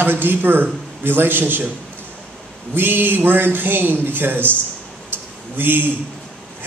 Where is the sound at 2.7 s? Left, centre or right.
Right.